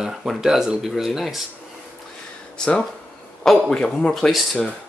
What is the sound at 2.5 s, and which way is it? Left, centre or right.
Speech, centre.